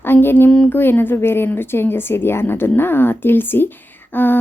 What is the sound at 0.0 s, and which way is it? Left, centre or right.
A woman's voice, left.